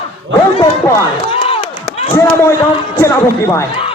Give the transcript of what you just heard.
গোল কপাল, চেনা ময়দান, চেনা ভঙ্গিমায়।